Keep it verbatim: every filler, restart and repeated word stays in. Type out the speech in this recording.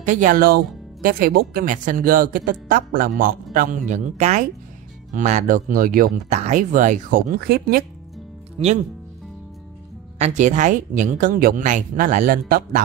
Cái Zalo, cái Facebook, cái Messenger, cái TikTok là một trong những cái mà được người dùng tải về khủng khiếp nhất. Nhưng anh chị thấy những cái ứng dụng này nó lại lên top đầu.